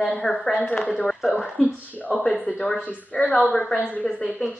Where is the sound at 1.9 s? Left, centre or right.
Left.